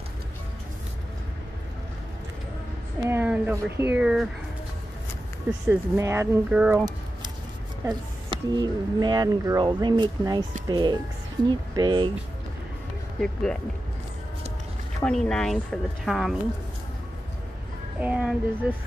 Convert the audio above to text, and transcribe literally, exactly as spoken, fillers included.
And over here, this is Madden Girl. That's Steve Madden Girl. They make nice bags. Neat bag. They're good. twenty-nine for the Tommy. And is this